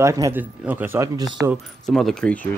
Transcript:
I can have the okay, so I can just show some other creatures.